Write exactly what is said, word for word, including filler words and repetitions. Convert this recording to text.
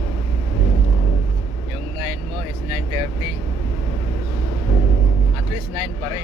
Yung nine mo is nine thirty. At least nine pa rin.